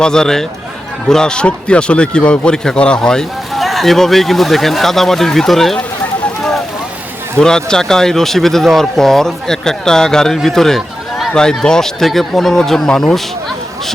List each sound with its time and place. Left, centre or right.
0.0 s a man's voice: centre
7.3 s speech: centre